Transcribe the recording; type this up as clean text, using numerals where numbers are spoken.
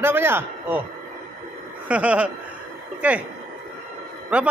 Namanya? Oh. Okey. Berapa?